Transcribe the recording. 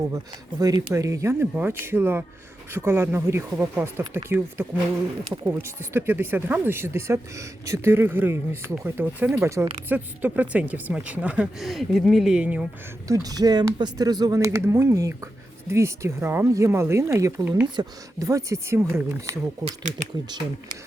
Вері Пері я не бачила. Шоколадна горіхова паста в такому упаковочці 150 грам за 64 гривні. Слухайте, оце не бачила. Це 100% смачна від Міленіум. Тут джем пастеризований від Монік. 200 грам, є малина, є полуниця, 27 гривень всього коштує такий джем.